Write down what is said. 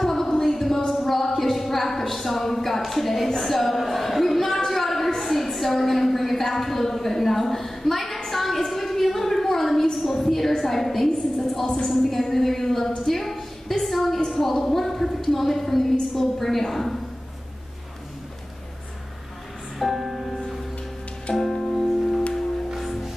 Probably the most rockish, rapish song we've got today, so we've knocked you out of your seats, so we're going to bring it back a little bit now. My next song is going to be a little bit more on the musical theater side of things, since that's also something I really, really love to do. This song is called One Perfect Moment from the musical Bring It On.